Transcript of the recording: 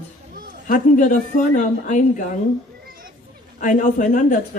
Hatten wir da vorne am Eingang ein Aufeinandertreffen.